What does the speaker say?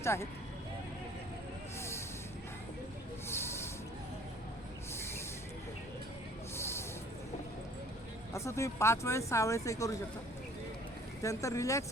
आहेत. असं तुम्ही 5 वेळेस 6 वेळेसही करू शकता. त्यानंतर रिलॅक्स.